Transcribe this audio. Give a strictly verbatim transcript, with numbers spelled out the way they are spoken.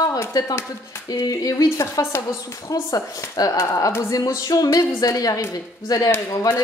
Peut-être un peu, et, et oui, de faire face à vos souffrances, à, à vos émotions, mais vous allez y arriver. Vous allez y arriver. On va aller